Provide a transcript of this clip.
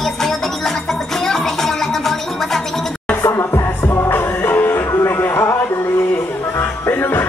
It's real that he love my sex appeal. Said he don't like I'm bony, he wants something he can. On my passport, you make it hard to leave. Been